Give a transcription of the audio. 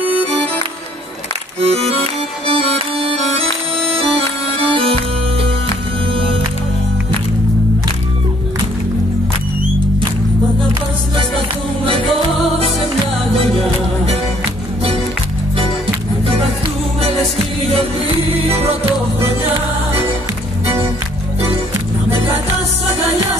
Μ' αγαπάς να σταθούμε εδώ σε μια γωνιά, να κοιταχτούμε λες κι η γιορτή πρωτοχρονιά, να με κρατάς αγκαλιά.